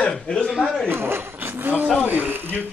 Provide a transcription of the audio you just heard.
It doesn't matter anymore. I'm telling you.